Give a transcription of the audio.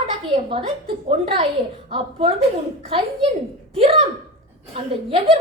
தாடகையை வதைத்து கொன்றாயே, அப்பொழுது உன் கையின் திறம் அந்த எதிர்